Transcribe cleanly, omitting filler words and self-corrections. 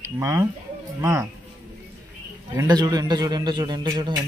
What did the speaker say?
మా మా ఎండ చూడు, ఎండ చూడు, ఎండ చూడు, ఎండ చూడు.